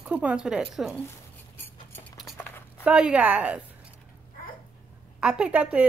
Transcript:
Coupons for that too. So you guys, I picked up